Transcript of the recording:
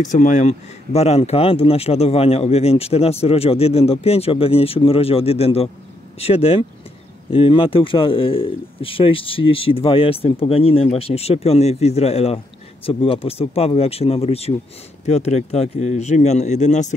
Co mają baranka do naśladowania. Objawienie 14 rozdział od 1 do 5, objawienie 7 rozdział od 1 do 7. Mateusza 6:32. Ja jestem poganinem właśnie szczepiony w Izraela, co był apostoł Paweł, jak się nawrócił Piotrek, tak, Rzymian 11